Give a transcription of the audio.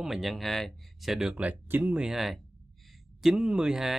mà nhân 2 sẽ được là 92. 92.